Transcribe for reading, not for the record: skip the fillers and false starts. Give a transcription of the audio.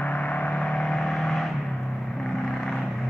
(no speech)